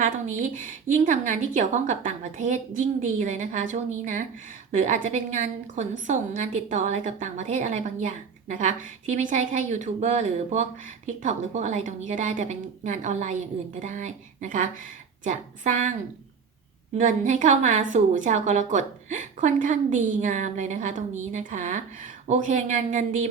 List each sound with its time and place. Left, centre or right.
0.0 s a woman's voice: right
17.0 s a woman's voice: right